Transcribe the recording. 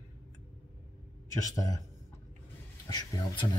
Just there. I should be able to now.